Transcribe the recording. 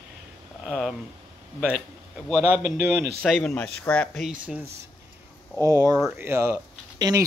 But what I've been doing is saving my scrap pieces or any